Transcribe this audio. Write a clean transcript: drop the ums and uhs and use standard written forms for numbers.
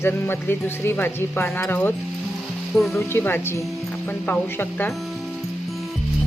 सीझनमधली दुसरी भाजी पाहणार आहोत, कुरडूची भाजी. आपण पाहू शकता.